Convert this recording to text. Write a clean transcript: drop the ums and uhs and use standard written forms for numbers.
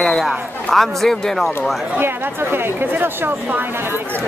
Yeah. I'm zoomed in all the way. Yeah, that's okay, because it'll show up fine on a big screen.